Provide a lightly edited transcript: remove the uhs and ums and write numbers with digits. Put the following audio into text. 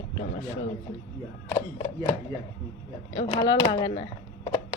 আমার সবজি। ভালো লাগে না।